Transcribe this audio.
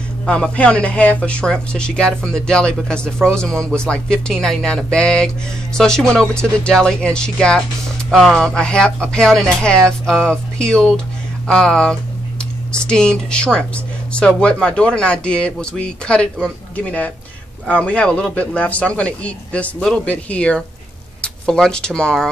A pound and a half of shrimp. So she got it from the deli because the frozen one was like $15.99 a bag. So she went over to the deli and she got a pound and a half of peeled steamed shrimps. So what my daughter and I did was we cut it. Give me that. We have a little bit left, so I'm going to eat this little bit here for lunch tomorrow.